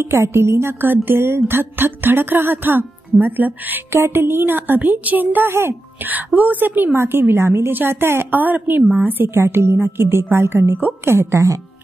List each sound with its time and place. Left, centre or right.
0.0 s speech: right
3.9 s speech: right
6.0 s speech: right
8.4 s a woman's voice: right
9.4 s a woman's voice: right